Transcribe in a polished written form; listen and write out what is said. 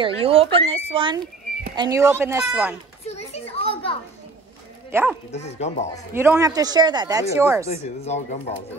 Here, you open this one, and you open this one. So this is all gum. Yeah. This is gumballs. You don't have to share that. That's yours. This is all gumballs.